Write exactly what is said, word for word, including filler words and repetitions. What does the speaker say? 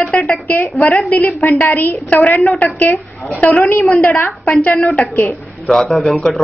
टक्के, वरद दिलीप भंडारी चौऱ्याण्णव टक्के, सलोनी मुंदडा पंच्याण्णव टक्के. राधा व्यंकट.